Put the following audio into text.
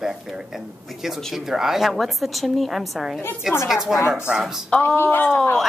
Back there, and the kids will keep their eyes open. Yeah, what's the chimney? I'm sorry. It's one of our props. Oh,